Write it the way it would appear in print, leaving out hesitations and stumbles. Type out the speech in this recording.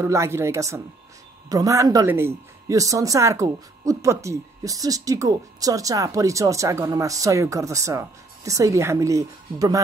लागिरहेका छन्। ब्रह्माण्डले नै यो संसारको उत्पत्ति, यो सृष्टिको चर्चा परिचर्चा गर्नमा सहयोग गर्दछ। त्यसैले हामीले।